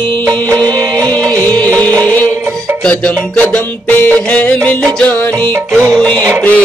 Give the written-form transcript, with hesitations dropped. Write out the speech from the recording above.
कदम कदम पे है मिल जानी कोई।